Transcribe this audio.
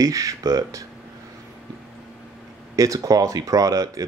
But it's a quality product.